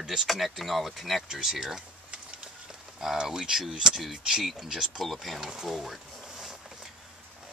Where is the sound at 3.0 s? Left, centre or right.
Centre.